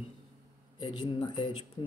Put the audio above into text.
É tipo.